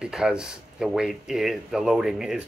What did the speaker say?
Because the loading is